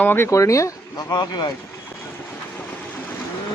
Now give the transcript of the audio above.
আমাকে করে নিয়ে। মাখামাখি ভাই।